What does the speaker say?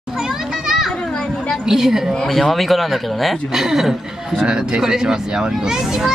いや、やまびこなんだけどね。訂正します。やまびこです。